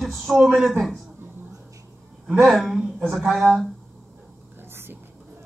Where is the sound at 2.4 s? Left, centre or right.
Centre.